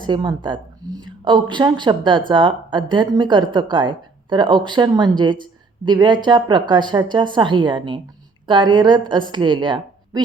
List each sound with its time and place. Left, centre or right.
0.0 s a woman's voice: centre